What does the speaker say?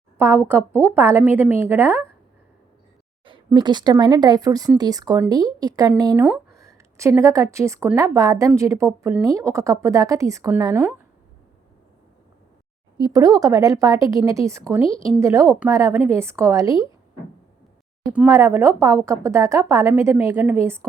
పావు కప్పు పాల మీద మీగడ, మీకు ఇష్టమైన డ్రై ఫ్రూట్స్ని తీసుకోండి. ఇక్కడ నేను చిన్నగా కట్ చేసుకున్న బాదం జీడిపప్పుల్ని ఒక కప్పు దాకా తీసుకున్నాను. ఇప్పుడు ఒక వెడల్పాటి గిన్నె తీసుకుని ఇందులో ఉప్మా రవ్వని వేసుకోవాలి. ఉప్మా రవ్వలో పావు కప్పు దాకా పాల మీద మేగడను వేసుకుని.